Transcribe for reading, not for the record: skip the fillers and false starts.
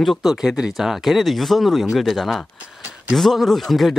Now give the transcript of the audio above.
용접도 걔들 있잖아. 걔네도 유선으로 연결되잖아. 유선으로 연결돼.